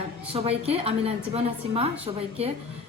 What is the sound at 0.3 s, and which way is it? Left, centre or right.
A woman's voice, centre.